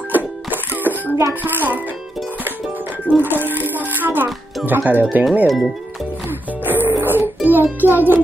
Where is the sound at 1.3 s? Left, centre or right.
Right.